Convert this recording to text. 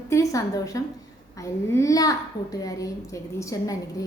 ഒത്തിരി സന്തോഷം. എല്ലാ കൂട്ടുകാരെയും ജഗദീശ്വരൻ അനുഗ്രഹിക്കും.